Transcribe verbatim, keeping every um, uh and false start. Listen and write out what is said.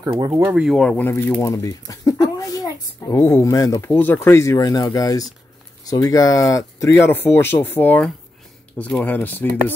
Whoever you are, whenever you want to be. I want to be like Spider. Oh, man, the pulls are crazy right now, guys. So we got three out of four so far. Let's go ahead and sleeve this.